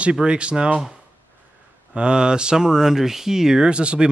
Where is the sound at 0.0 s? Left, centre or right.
Right.